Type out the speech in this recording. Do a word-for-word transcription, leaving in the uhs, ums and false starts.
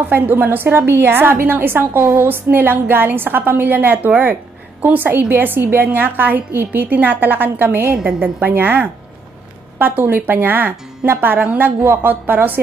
Na-offend umano si Rabiya. Sabi ng isang co-host nilang galing sa Kapamilya Network, kung sa A B S C B N nga kahit E P tinatalakan kami, dagdag pa niya. Patuloy pa niya na parang nag-walkout pa raw si